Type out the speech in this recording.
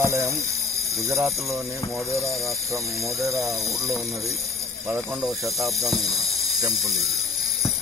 ఆలయం గుజరాత్లోని మోధేరా రాష్ట్రం మోధేరా ఊర్లో ఉన్నది. 11వ శతాబ్దం టెంపుల్ ఇది.